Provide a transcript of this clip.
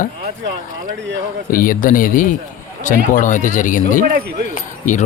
ఈ ఎద్దు అనేది చనిపోవడం అయితే జరిగింది. ఈ.